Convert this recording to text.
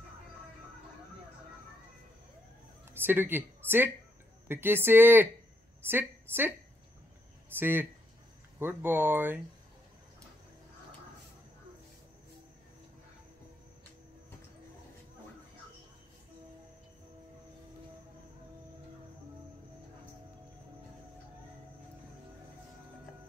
Sit, Vicky. Sit. Vicky, sit. Sit, sit. Sit. Good boy.